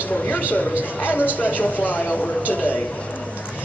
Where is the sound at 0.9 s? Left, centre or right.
Left.